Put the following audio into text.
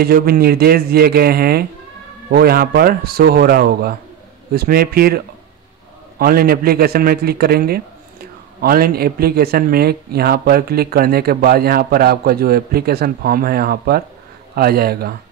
जो भी निर्देश दिए गए हैं वो यहाँ पर शो हो रहा होगा। उसमें फिर ऑनलाइन एप्लीकेशन में क्लिक करेंगे। ऑनलाइन एप्लीकेशन में यहाँ पर क्लिक करने के बाद यहाँ पर आपका जो एप्लीकेशन फॉर्म है यहाँ पर आ जाएगा।